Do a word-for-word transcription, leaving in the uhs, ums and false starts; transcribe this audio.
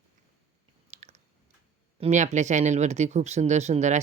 मी आपल्या चॅनलवरती खूप सुंदर सुंदर.